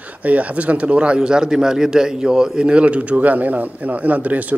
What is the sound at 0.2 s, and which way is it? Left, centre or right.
A man's voice, right.